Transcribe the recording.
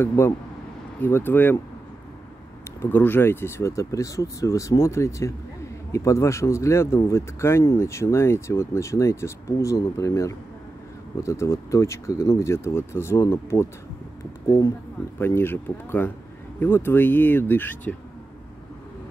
Как бы, и вот вы погружаетесь в это присутствие, вы смотрите, и под вашим взглядом вы ткань начинаете, вот начинаете с пуза, например, вот эта вот точка, ну где-то вот зона под пупком, пониже пупка, и вот вы ею дышите.